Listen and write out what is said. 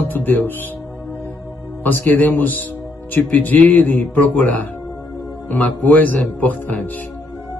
Deus, nós queremos te pedir e procurar uma coisa importante.